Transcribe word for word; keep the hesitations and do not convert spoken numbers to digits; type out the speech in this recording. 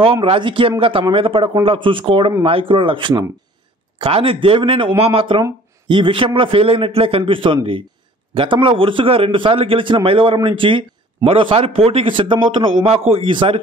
ప్రభావం రాజకీయంగా తమ మీద పడకుండా చూసుకోవడం నాయకుల లక్షణం. కానీ దేవినేని ఉమా మాత్రం ఈ విషయంలో ఫెయిల్ అయినట్లే కనిపిస్తోంది. గతంలో వరుసగా రెండుసార్లు గెలిచిన మైలవరం నుంచి మరోసారి పోటీకి సిద్ధమవుతున్న ఉమాకు ఈసారి